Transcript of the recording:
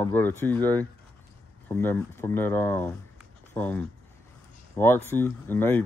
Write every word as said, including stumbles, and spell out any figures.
My brother T J from them, from that, um, from Roxy and Navy.